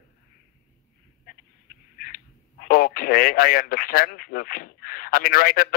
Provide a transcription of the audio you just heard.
Okay, I understand. I mean, right at the